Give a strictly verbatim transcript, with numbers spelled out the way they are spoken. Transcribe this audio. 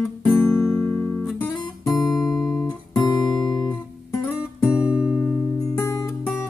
(no speech)